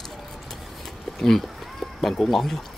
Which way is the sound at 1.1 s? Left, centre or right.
Centre.